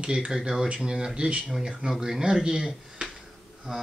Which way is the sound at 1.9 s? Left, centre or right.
Centre.